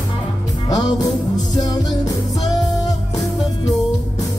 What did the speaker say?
A wokół ściany zamknę na wprost.